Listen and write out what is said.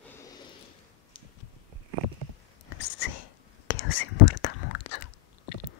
Sí que os importa mucho.